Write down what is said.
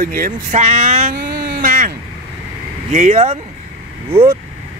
Nhiễm sáng mang, dị ứng, gút.